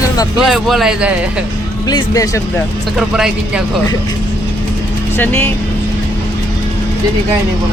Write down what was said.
તોય બોલાય જાય. પ્લીઝ બે શબ્દ. સકર પરાઈ ગઈ નાખો. શનિ. જેની કાંઈ નહીં.